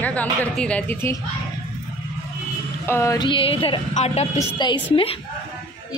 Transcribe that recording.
का काम करती रहती थी। और ये इधर आटा पिसता है इसमें।